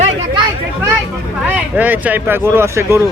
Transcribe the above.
এই চাইপা গরু আছে, গরু।